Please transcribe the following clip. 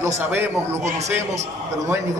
Lo sabemos, lo conocemos, pero no hay ningún